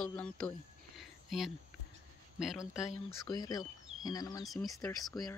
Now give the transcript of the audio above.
Lang to eh. Ayan. Meron tayong squirrel. Ayan na naman si Mr. Squirrel.